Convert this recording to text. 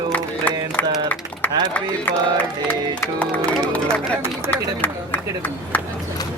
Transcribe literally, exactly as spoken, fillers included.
Prem sir, happy birthday to you.